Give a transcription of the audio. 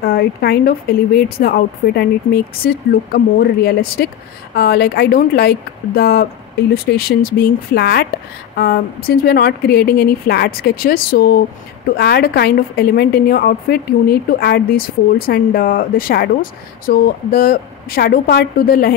It kind of elevates the outfit and it makes it look more realistic. Like I don't like the illustrations being flat, since we are not creating any flat sketches. So to add a kind of element in your outfit, you need to add these folds and the shadows. So the shadow part to the